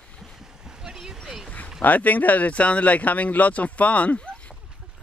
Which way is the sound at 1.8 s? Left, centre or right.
Left.